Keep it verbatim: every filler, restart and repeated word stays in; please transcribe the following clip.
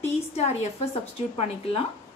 T star F substitute பண்ணிக்கலாம்.